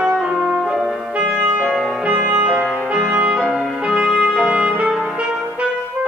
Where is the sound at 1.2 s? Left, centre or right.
Centre.